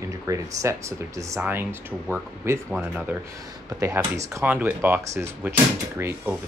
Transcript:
Integrated set, so they're designed to work with one another, but they have these conduit boxes which integrate over